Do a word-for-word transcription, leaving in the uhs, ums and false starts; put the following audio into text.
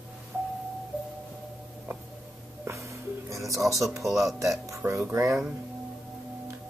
And let's also pull out that program.